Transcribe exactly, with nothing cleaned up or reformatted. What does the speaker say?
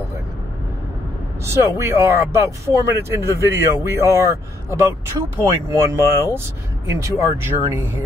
So we are about four minutes into the video. We are about two point one miles into our journey here.